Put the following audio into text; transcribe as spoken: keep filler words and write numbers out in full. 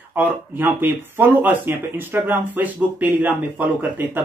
और यहाँ पे फॉलो अस, यहाँ पे इंस्टाग्राम, फेसबुक, टेलीग्राम में फॉलो करते हैं तब।